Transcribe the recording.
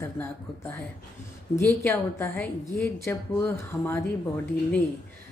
खतरनाक होता है। ये क्या होता है, ये जब हमारी बॉडी में